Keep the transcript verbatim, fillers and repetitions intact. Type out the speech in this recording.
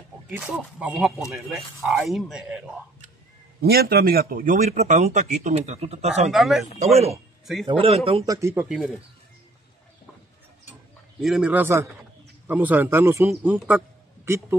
Un poquito, vamos a ponerle ahí mero. Mientras, mi gato, yo voy a ir preparando un taquito mientras tú te estás aventando. ¿Está bueno? Sí, me voy a aventar un taquito aquí, miren. Miren, mi raza. Vamos a aventarnos un, un taquito.